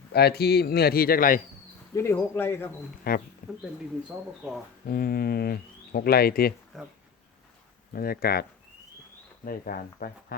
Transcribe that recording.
ที่เนื้อที่จักไร อยู่นี่6 ไร่ครับผม ครับ มันเป็นดินสปก 6 ไร่ที่ ครับ บรรยากาศได้การไป.